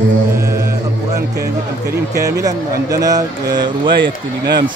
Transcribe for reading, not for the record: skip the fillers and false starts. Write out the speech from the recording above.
القرآن الكريم كاملا. عندنا رواية الإمام.